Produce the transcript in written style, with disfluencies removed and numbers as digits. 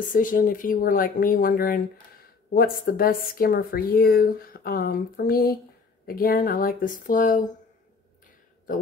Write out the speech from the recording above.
Decision if you were like me wondering what's the best skimmer for you. For me, again, I like this flow. The